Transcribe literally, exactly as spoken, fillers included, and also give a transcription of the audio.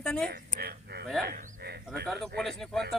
તને? ભયા, હવે કર તો પોલીસને ફોન.